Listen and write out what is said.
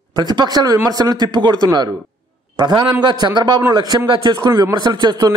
ప్రతిపక్షాల విమర్శలను తిప్పికొడుతున్నారు. ప్రధానంగా చంద్రబాబును లక్ష్యంగా చేసుకుని విమర్శలు చేస్తూనే.